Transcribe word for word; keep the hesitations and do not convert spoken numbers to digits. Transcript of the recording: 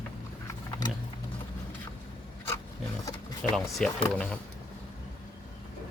นะ นี่นะจะลองเสียบดูนะครับ